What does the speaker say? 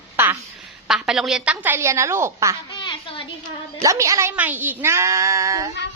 ป่ะป่ะไปโรงเรียนตั้งใจเรียนนะลูกป่ะ แม่สวัสดีค่ะ แล้วมีอะไรใหม่อีกนะ